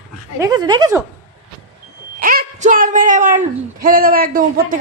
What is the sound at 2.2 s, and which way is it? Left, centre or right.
A woman's voice, right.